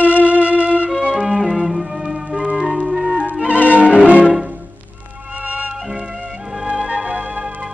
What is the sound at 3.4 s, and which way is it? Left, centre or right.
Music, right.